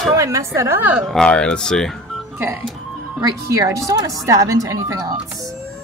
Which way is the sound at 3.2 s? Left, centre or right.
Right.